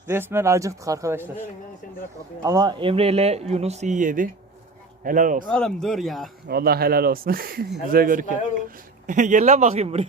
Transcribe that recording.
Resmen acıktık arkadaşlar. Ama Emre ile Yunus iyi yedi. Helal olsun. Oğlum dur ya. Vallahi helal olsun. Güzel görünüyor. Gel lan bakayım buraya.